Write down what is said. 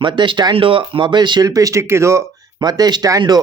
ಮತ್ತು stand, mobile selfie stick ಇದು, ಮತ್ತು ಸ್ಟ್ಯಾಂಡು.